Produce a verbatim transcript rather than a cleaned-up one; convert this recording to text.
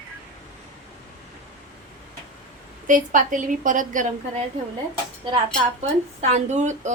तेच पातेले मी परत गरम करायला ठेवलं आहे. तर आता आपण तांदूळ.